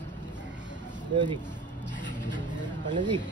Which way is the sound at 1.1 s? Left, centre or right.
Centre.